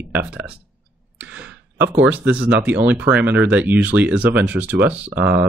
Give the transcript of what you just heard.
F-test. Of course, this is not the only parameter that usually is of interest to us.